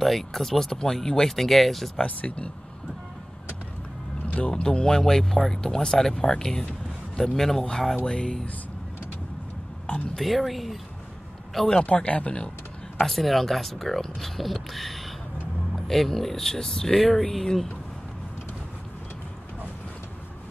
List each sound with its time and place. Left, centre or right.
0.0 s speech: centre
2.0 s speech: left
4.4 s speech: left
10.1 s speech: centre
11.5 s speech: centre
11.8 s speech: left
13.1 s speech: centre